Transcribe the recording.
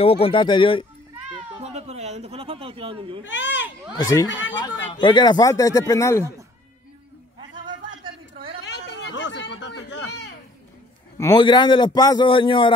Vos contaste de hoy. No, pero ¿dónde fue la falta? ¿Lo tiraron yo? Pues sí. Porque era falta, este es penal. Muy grandes los pasos, señora.